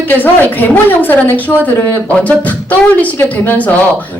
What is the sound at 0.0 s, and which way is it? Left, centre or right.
A woman's voice, left.